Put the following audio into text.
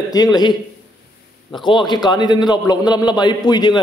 Tiang leh hi, na kawng ah kikân i ding, na nop lohna lam lam ah ei pui ding.